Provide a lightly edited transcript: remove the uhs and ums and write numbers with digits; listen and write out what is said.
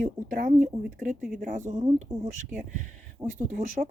У травні у відкритий відразу ґрунт у горшки. Ось тут горшок.